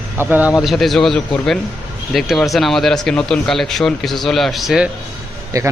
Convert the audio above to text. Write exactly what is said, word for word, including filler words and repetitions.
আপনারা আমাদের সাথে যোগাযোগ করবেন। দেখতে পাচ্ছেন আমাদের আজকে নতুন কালেকশন কিছু চলে আসছে। এখানে।